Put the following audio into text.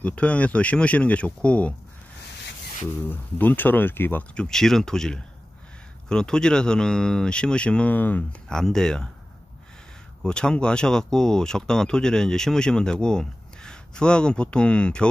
그 토양에서 심으시는 게 좋고, 그 논처럼 이렇게 막 좀 지른 토질, 그런 토질에서는 심으시면 안 돼요. 그거 참고하셔갖고 적당한 토질에 이제 심으시면 되고, 수확은 보통 겨울.